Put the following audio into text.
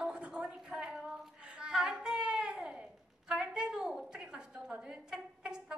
너무 더우니까요. 갈 때도 어떻게 가시죠, 다들? 택시 타고?